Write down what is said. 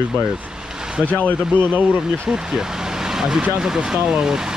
Избавиться. Сначала это было на уровне шутки, а сейчас это стало вот.